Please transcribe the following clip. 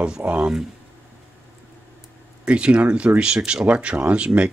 Of 1,836 electrons make